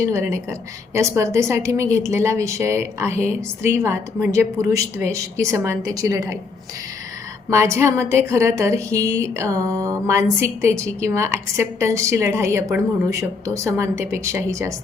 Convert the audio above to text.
वर्णेकर. या स्पर्धेसाठी मी घेतलेला विषय आहे स्त्रीवाद म्हणजे पुरुषद्वेष की समानतेची लढाई. माझ्या मते खरं तर ही मानसिकतेची किंवा ॲक्सेप्टन्सची लढाई आपण म्हणू शकतो, समानतेपेक्षाही जास्त.